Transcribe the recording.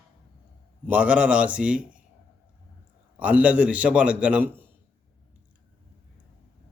மகர ராசி அல்லது ரிஷப லக்னம்.